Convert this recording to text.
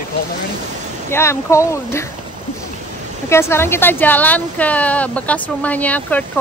Yeah, I'm cold. Oke, sekarang kita jalan ke bekas rumahnya Kurt.